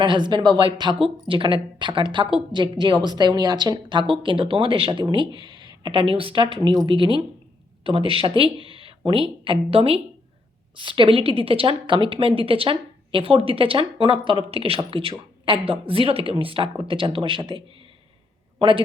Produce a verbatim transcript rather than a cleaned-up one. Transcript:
Husband বা wife থাকুক, যেখানে থাকার থাকুক, যে যে অবস্থায় উনি আছেন থাকুক, কিন্তু তোমাদের সাথে উনি একটা new start, new beginning, তোমাদের সাথেই উনি একদমই স্টেবিলিটি দিতে চান, কমিটমেন্ট দিতে চান, এফোর্ট দিতে চান, ওনার তরফ থেকে সব কিছু একদম জিরো থেকে উনি স্টার্ট করতে চান তোমার সাথে। ওনার যদি।